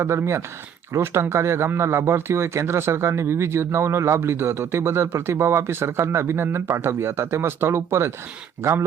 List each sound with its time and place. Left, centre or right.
0.0 s speech: right